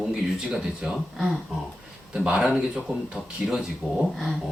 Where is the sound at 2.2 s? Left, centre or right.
Centre.